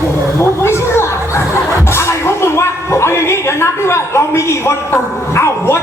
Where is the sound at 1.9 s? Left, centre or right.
Left.